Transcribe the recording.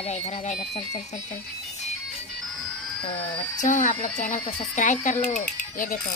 आजा इधर, आजा इधर, चल चल चल चल। तो बच्चों आप लोग चैनल को सब्सक्राइब कर लो। ये देखो।